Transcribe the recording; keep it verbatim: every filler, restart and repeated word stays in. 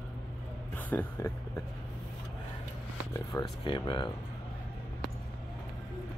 When they first came out.